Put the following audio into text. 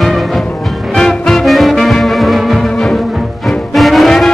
(no speech)